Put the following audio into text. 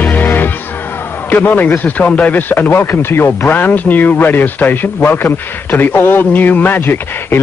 Good morning, this is Tom Davis, and welcome to your brand new radio station. Welcome to the all-new Magic.